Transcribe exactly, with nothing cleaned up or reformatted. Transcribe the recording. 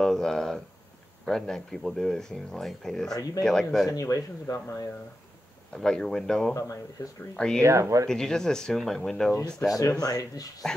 Those uh, redneck people do, it seems like. They just Are you making get like the insinuations about my uh, about your window? About my history? Are you? Yeah, what- Did you just assume my window Did you just status? assume my? Did you just